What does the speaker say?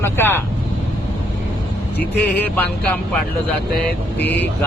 नका. जिथे हे बांधकाम पाडलं जात आहे ते.